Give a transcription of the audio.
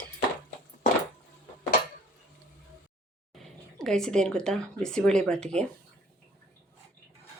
Guys, ಇದೇನು ಗೊತ್ತಾ? ಬಿಸಿಬೇಳೆ ಬಾತಿಗೆ.